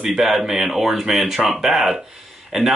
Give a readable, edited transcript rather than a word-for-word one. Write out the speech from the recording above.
The bad man, orange man, Trump bad. And now